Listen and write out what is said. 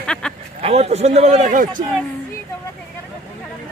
আবার তো সন্ধ্যাবেলা দেখা হচ্ছে।